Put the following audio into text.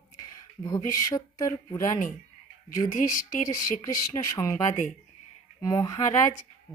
ভবিষ্যোত্তর পুরাণে যুধিষ্ঠির শ্রীকৃষ্ণ সংবাদে মহারাজ।